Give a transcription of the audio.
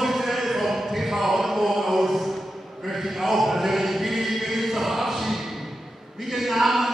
Offiziell vom TV Rottenburg aus möchte ich auch natürlich Willi Belitzer verabschieden. Mit dem Namen.